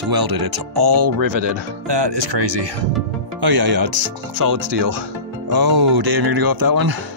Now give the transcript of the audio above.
Welded, it's all riveted. That is crazy. Oh yeah, it's solid steel. Oh, damn, you're gonna go up that one?